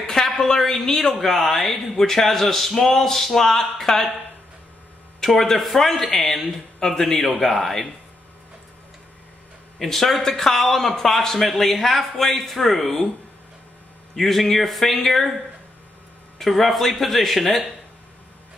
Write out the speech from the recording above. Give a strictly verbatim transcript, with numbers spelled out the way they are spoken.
Capillary needle guide, which has a small slot cut toward the front end of the needle guide. Insert the column approximately halfway through, using your finger to roughly position it.